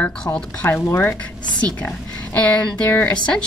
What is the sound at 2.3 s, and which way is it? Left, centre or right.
Speech, centre.